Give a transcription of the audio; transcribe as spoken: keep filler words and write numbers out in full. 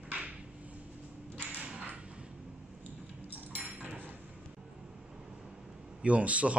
用四号。